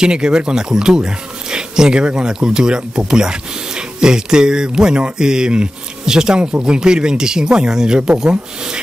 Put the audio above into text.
Tiene que ver con la cultura, tiene que ver con la cultura popular. Bueno, ya estamos por cumplir 25 años dentro de poco.